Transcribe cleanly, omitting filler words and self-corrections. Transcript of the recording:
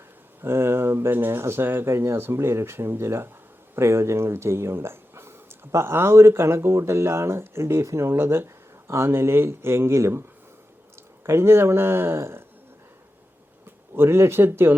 പിന്നെ കഴിഞ്ഞ അസംബ്ലി ഇലക്ഷനും ചില പ്രയോജനങ്ങൾ ചെയ്യുകയുണ്ടായി. അപ്പോൾ ആ ഒരു കണക്ക് കൂട്ടലിലാണ് LDFിനുള്ളത് ആ നിലയിൽ. എങ്കിലും കഴിഞ്ഞ തവണ 1,01,000.